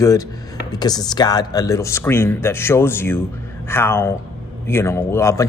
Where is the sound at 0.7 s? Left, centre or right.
Centre.